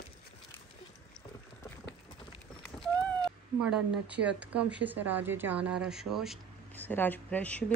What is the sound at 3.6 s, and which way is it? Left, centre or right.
Speech, centre.